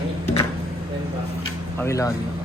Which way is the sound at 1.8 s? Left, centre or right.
Centre.